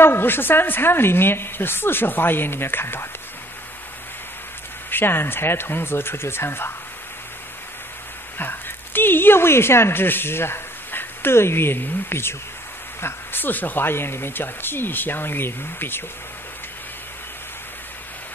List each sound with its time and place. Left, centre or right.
0.0 s a woman's voice: left
4.9 s a woman's voice: left
8.4 s a woman's voice: left